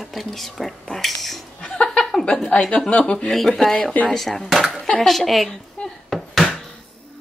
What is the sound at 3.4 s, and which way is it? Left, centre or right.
Speech, centre.